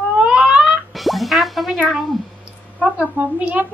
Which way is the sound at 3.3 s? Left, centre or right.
Centre.